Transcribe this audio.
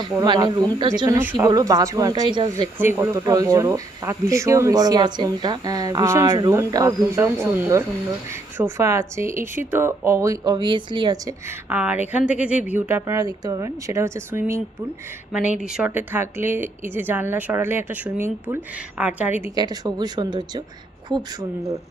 মানে রুমটার জন্য কি বলবো, বাথরুমটাই জাস্ট দেখুন কতটা বড়, তার থেকেও ভীষণ বড় বাথরুমটা, ভীষণ আর রুমটাও ভীষণ সুন্দর সুন্দর। সোফা আছে, এসি তো অবভিয়াসলি আছে। আর এখান থেকে যে ভিউটা আপনারা দেখতে পাবেন সেটা হচ্ছে সুইমিং পুল। মানে রিসর্টে থাকলে এই যে জানলা সরালে একটা সুইমিং পুল, আর চারিদিকে একটা সবুজ সৌন্দর্য, খুব সুন্দর।